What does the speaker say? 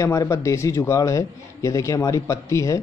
हमारे पास देसी जुगाड़ है, ये देखिए हमारी पत्ती है।